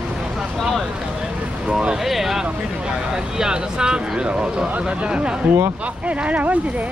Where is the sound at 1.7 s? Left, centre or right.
Right.